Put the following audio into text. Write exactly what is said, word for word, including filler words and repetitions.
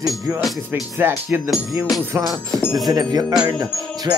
Girls get spectacular views, huh? Listen if you earned the track.